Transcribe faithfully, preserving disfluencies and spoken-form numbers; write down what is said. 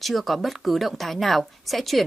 Chưa có bất cứ động thái nào sẽ chuyển.